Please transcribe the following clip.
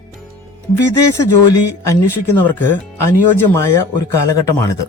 വിദേശ ജോലി അന്വേഷിക്കുന്നവർക്ക് അനുയോജ്യമായ ഒരു കാലഘട്ടമാണിത്.